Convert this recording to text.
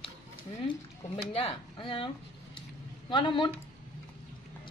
Ừ, của mình nhá. Ăn không? Ngon không Mun?